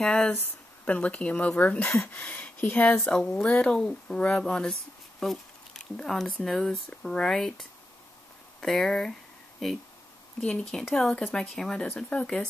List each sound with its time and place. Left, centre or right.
0.0 s speech: centre
5.2 s a sound: centre
5.9 s speech: centre